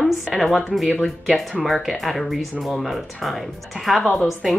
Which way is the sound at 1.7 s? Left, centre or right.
Centre.